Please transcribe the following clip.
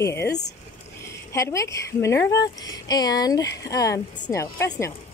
Is Hedwig, Minerva, and Snow, Fresno.